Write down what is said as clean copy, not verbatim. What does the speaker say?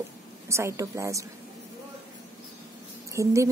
Cytoplasm. Hindi में।